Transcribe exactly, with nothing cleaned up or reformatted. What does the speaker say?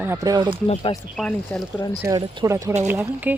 આપણે અડદમાં પાછું પાણી ચાલુ કરવાનું છે. અડદ થોડા થોડા ઓલા શું કે.